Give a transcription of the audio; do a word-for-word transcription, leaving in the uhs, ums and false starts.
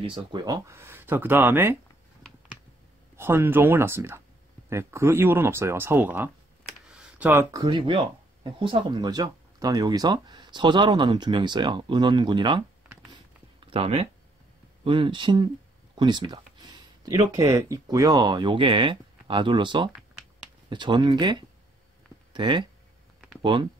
있었고요. 자, 그 다음에 헌종을 낳습니다. 네, 그 이후로는 없어요, 사후가. 자, 그리고요, 후사가 없는 거죠. 그 다음에 여기서 서자로 나눈 두 명 있어요. 은언군이랑 그 다음에 은신군이 있습니다. 이렇게 있고요. 요게 아들로서 전계, 대, 원,